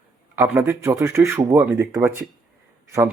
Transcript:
আপনাদের যথেষ্টই শুভ আমি দেখতে পাচ্ছি।